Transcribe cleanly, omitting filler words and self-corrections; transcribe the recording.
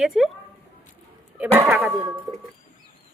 দিয়েছি, এবার ঢাকা দিয়ে দেবো।